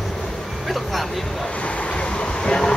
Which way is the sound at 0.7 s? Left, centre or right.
Centre.